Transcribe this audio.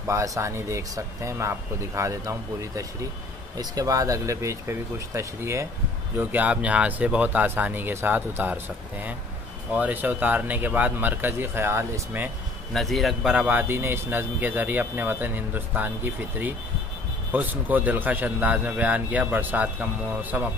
बआसानी देख सकते हैं। मैं आपको दिखा देता हूँ पूरी तशरीह। इसके बाद अगले पेज पे भी कुछ तशरीह है जो कि आप यहाँ से बहुत आसानी के साथ उतार सकते हैं। और इसे उतारने के बाद मरकज़ी ख़याल इसमें नज़ीर अकबर आबादी ने इस नज़्म के ज़रिए अपने वतन हिंदुस्तान की फ़ितरी हुस्न को दिलकश अंदाज़ में बयान किया। बरसात का मौसम।